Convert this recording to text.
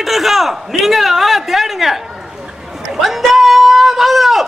இருக்கோம். நீங்களும் தேடுங்க. வந்தே மாதரம்.